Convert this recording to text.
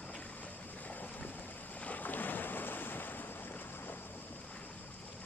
(no speech)